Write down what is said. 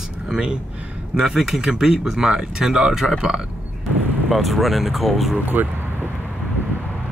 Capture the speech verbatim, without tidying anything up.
I mean, nothing can compete with my ten dollar tripod. About to run into Kohl's real quick.